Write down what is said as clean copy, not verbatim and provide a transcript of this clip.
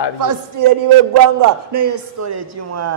First Lady w'eggwanga, naye story ekimwana.